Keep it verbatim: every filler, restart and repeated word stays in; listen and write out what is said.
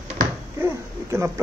Okay, you can apply.